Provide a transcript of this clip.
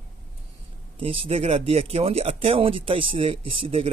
Tem esse degradê aqui, até onde está esse degradê?